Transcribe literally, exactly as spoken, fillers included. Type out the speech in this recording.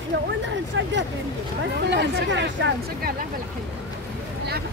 إحنا قلنا هنشجع كريم، بس هنشجع الشمس. هنشجع اللعبة الحلوة.